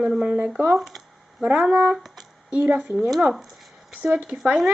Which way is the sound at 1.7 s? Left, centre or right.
Right.